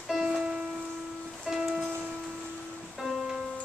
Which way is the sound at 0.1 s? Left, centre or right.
Centre.